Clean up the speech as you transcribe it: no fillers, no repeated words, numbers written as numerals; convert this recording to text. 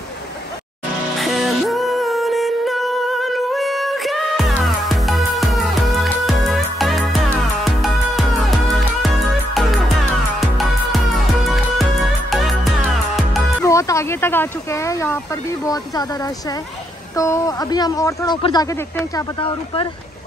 बहुत आगे तक आ चुके हैं, यहाँ पर भी बहुत ज़्यादा रश है। तो अभी हम और थोड़ा ऊपर जाके देखते हैं, क्या पता और ऊपर।